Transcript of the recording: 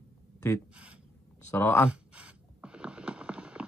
Thịt. Sau đó ăn.